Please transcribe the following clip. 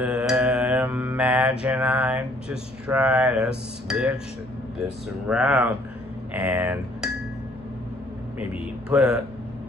Imagine I just try to switch this around and maybe put a